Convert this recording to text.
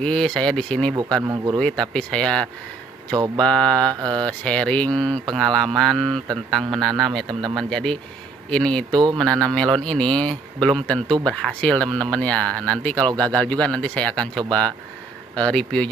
Saya di sini bukan menggurui, tapi saya coba sharing pengalaman tentang menanam ya teman-teman. Jadi ini itu menanam melon ini belum tentu berhasil teman-teman ya. Nanti kalau gagal juga nanti saya akan coba review.